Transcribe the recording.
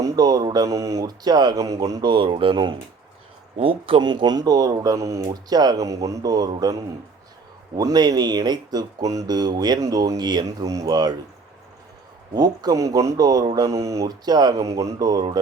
கொண்டோருடனும் உற்சாகம் கொண்டோருடனும் ஊக்கம் கொண்டோருடனும் உற்சாகம் கொண்டோருடனும் உன்னை நீ இணைத்து கொண்டு உயர்ந்தோங்கி என்றும் வாழ். ஊக்கம் கொண்டோருடனும் உற்சாகம் கொண்டோருடனும்.